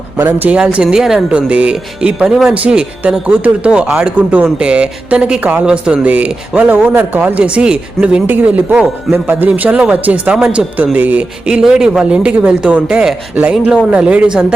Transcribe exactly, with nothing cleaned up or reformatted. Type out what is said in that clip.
మనం చేయాల్సింది అని అంటుంది. ఈ పని మనిషి తన కూతురుతో ఆడుకుంటూ ఉంటే తనకి కాల్ వస్తుంది. వాళ్ళ ఓనర్ కాల్ చేసి, నువ్వు ఇంటికి వెళ్ళిపో, మేము పది నిమిషాల్లో వచ్చేస్తామని చెప్తుంది. ఈ లేడీ వాళ్ళ ఇంటికి వెళ్తూ ఉంటే లైన్లో ఉన్న లేడీస్ అంతా.